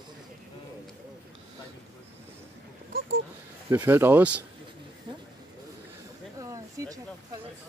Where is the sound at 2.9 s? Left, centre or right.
Right.